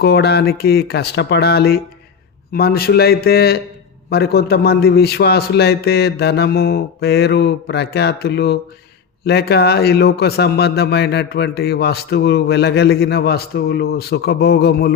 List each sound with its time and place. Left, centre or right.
0.0 s a man's voice: left